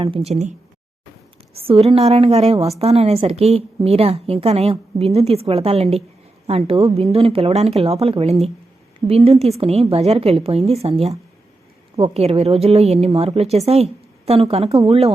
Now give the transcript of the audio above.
అనిపించింది. సూర్యనారాయణ గారే వస్తాననేసరికి మీరా, ఇంకా నయం, బిందుని తీసుకువెళతాలండి అంటూ బిందుని పిలవడానికి లోపలికి వెళ్ళింది. బిందుని తీసుకుని బజారుకి వెళ్ళిపోయింది సంధ్య. ఒక్క 20 రోజుల్లో ఎన్ని మార్పులొచ్చేశాయి. తను కనుక ఊళ్ళో.